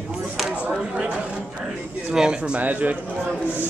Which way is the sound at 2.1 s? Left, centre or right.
Centre.